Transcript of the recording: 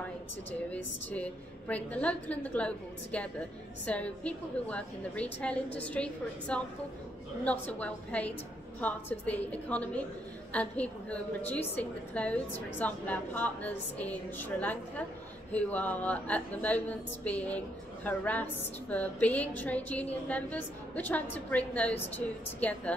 Trying to do is to bring the local and the global together. So people who work in the retail industry, for example, not a well-paid part of the economy, and people who are producing the clothes, for example, our partners in Sri Lanka, who are at the moment being harassed for being trade union members. We're trying to bring those two together.